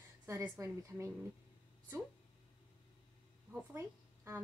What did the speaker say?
So that is going to be coming soon, hopefully.